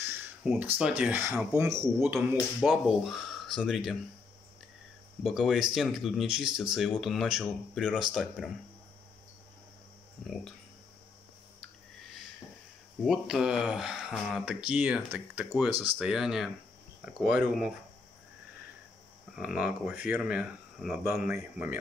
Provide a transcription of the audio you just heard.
Вот, кстати, по мху, вот он мох Bubble, смотрите, боковые стенки тут не чистятся, и вот он начал прирастать прям. Вот. Вот такое состояние аквариумов на акваферме на данный момент.